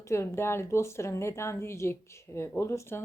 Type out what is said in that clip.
Değerli dostlarım, neden diyecek olursanız.